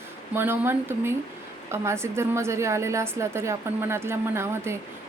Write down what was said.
मनोमन तुम्ही मासिक धर्म जरी आलेला असला तरी आपण मनातल्या मनामध्ये.